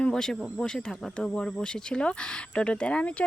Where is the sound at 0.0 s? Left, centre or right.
Centre.